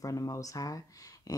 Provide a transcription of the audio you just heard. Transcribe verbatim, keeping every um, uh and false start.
From the Most High.